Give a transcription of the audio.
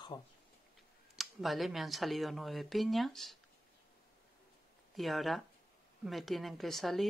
¿Vale? Me han salido 9 piñas y ahora me tienen que salir.